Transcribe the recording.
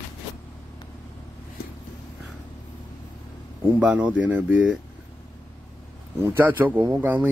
Cumba no tiene pie. Muchacho, como camina.